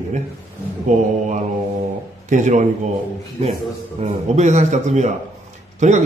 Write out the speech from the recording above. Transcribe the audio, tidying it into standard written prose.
でね、こう、ケンシロウにこう、ね、うん、怯えさせた罪は、とにかく。